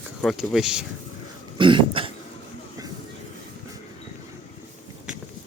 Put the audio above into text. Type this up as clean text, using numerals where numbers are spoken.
Кроків вище.